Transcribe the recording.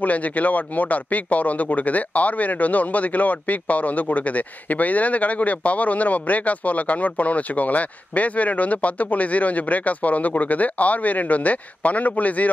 5 kilowatt motor peak power வந்து கொடுக்குது. R variant வந்து 9 kilowatt peak power வந்து கொடுக்குது. இப்போ இதுலேருந்து கிடைக்கக்கூடிய பவர் வந்து நம்ம பிரேக் ஹார்ஸ் பவரில் கன்வெர்ட் பண்ணணும்னு வச்சுக்கோங்களேன். பேஸ் வேரியன்ட் வந்து 10.05 break horse power வந்து கொடுக்குது. ஆர் வேரியன்ட் வந்து 12.0.